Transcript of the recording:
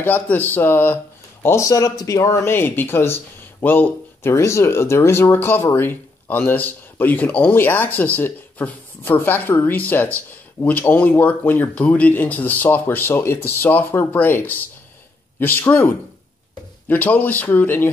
I got this all set up to be RMA'd because, well, there is a recovery on this, but you can only access it for factory resets, which only work when you're booted into the software. So if the software breaks, you're screwed. You're totally screwed, and you